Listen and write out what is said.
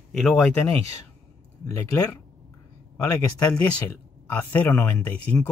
Y luego ahí tenéis Leclerc, ¿vale? Que está el diésel a 0,95.